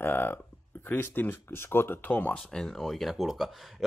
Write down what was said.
Kristin Scott Thomas, en ole ikinä kuullutkaan.